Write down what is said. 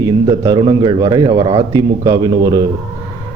இந்த தருணங்கள் வரை அவர் அதிமுகவின் ஒரு